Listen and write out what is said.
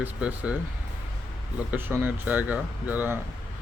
স্পেসে লোকেশনের জায়গা, যারা।